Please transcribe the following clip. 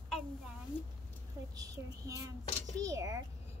And then put your hands here.